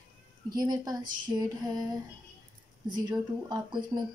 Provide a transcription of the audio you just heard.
ये मेरे पास शेड है 02। आपको इसमें।